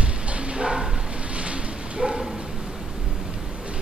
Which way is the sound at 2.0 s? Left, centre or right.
Centre.